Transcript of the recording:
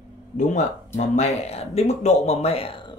Đúng không ạ? Mà mẹ đến mức độ mà mẹ.